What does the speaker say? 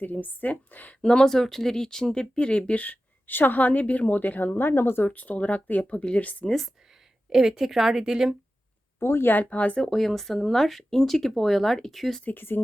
Size. Namaz örtüleri içinde birebir şahane bir model hanımlar. Namaz örtüsü olarak da yapabilirsiniz. Evet, tekrar edelim. Bu yelpaze oyamız hanımlar. İnci gibi oyalar 208.